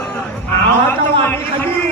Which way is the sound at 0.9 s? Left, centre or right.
Left.